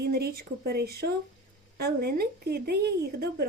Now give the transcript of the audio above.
Він річку перейшов, але не кидає їх добро.